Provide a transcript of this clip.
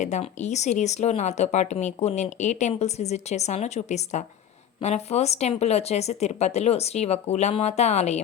ఈ సిరీస్లో నాతో పాటు మీకు నేను ఏ టెంపుల్స్ విజిట్ చేశానో చూపిస్తా. మన ఫస్ట్ టెంపుల్ వచ్చేసి తిరుపతిలో శ్రీ వకుళమాత ఆలయం.